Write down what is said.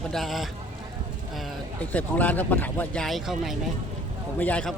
บรรดา เด็กเสิร์ฟของร้านครับมาถามว่าย้ายเข้าในไหมผมไม่ย้ายครับ